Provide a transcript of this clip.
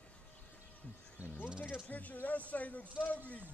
Looks kind of Go take a picture. That side looks ugly.